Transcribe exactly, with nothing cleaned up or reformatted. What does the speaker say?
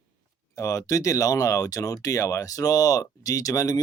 အော်သွေးသစ်လောင်းလာတာကိုကျွန်တော်တို့တွေ့ရပါတယ်ဆိုတော့ဒီဂျပန်လူမျိုး။